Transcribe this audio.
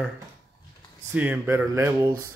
Seeing better levels.